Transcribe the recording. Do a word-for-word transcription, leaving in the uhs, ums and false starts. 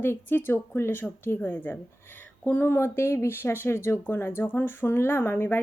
দেখছি চোখ খুললে সব ঠিক হয়ে যাবে। কোনো মতেই বিশ্বাসের যোগ্য না। যখন শুনলাম আমি বাড়ি।